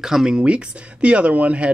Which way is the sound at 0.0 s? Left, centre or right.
Centre.